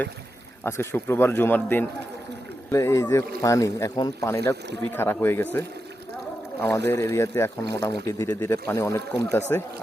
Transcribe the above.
আজকে শুক্রবার জুমার দিন। এই যে পানি, এখন পানিটা খুবই খারাপ হয়ে গেছে আমাদের এরিয়াতে। এখন মোটামুটি ধীরে ধীরে পানি অনেক কমতেছে।